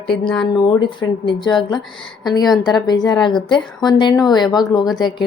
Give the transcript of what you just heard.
ಇದು ನಾನು ನೋಡಿದ ಫ್ರೆಂಡ್, ನಿಜವಾಗ್ಲೂ ನನಗೆ ಒಂಥರ ಬೇಜಾರಾಗುತ್ತೆ. ಒಂದು ಹೆಣ್ಣು ಯಾವಾಗಲೂ ಹೋಗೋದು ಯಾಕೆ?